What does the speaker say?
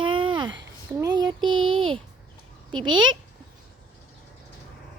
ค่ะคุณแม่ยศดี ปีบิ๊ก